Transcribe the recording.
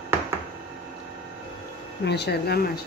माशाल्लाह।